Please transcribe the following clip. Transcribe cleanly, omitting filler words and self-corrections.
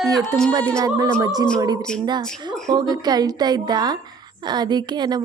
ತುಂಬ ದಿನ ಆದಮೇಲೆ ನಮ್ಮ ಅಜ್ಜಿ ನೋಡಿದ್ರಿಂದ ಹೋಗೋಕ್ಕೆ ಅಳ್ತಾ ಇದ್ದ. ಅದಕ್ಕೆ ನಮ್ಮ.